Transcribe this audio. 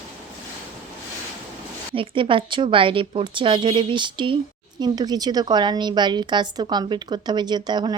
দেখতে পাচ্ছ বাইরে পড়ছে অঝোরে বৃষ্টি, কিন্তু কিছু তো করার নেই, বাড়ির কাজ তো কমপ্লিট করতে হবে, যেহেতু এখন।